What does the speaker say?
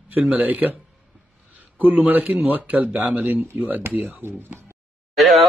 في الملائكة كل ملك موكل بعمل يؤديه.